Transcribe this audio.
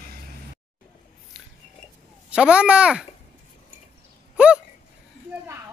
小胖胖，呼。